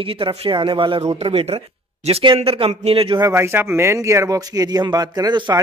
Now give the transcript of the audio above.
की तरफ से आने वाला रोटावेटर, जिसके अंदर कंपनी ने जो है भाई साहब main gear box की यदि हम बात करें तो